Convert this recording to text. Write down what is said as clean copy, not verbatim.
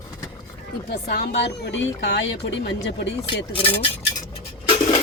இப்போ சாம்பார் பொடி, காயப்பொடி, மஞ்சள் பொடி சேர்த்துக்கிறோம்.